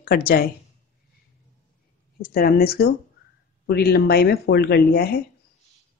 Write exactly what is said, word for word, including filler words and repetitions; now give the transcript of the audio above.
Cut जाए। इस तरह हमने इसको पूरी लंबाई में फोल्ड कर लिया है।